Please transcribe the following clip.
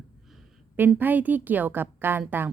เป็นไพ่ที่เกี่ยวกับการต่าง